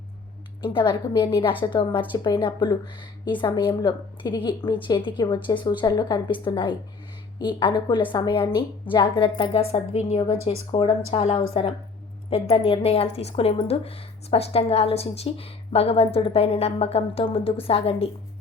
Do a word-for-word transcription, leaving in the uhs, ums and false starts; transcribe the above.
ఇంతవరకు మీరు నిరాశతో మర్చిపోయిన అప్పులు ఈ సమయంలో తిరిగి మీ చేతికి వచ్చే సూచనలు కనిపిస్తున్నాయి. ఈ అనుకూల సమయాన్ని జాగ్రత్తగా సద్వినియోగం చేసుకోవడం చాలా అవసరం. పెద్ద నిర్ణయాలు తీసుకునే ముందు స్పష్టంగా ఆలోచించి భగవంతుడిపైన నమ్మకంతో ముందుకు సాగండి.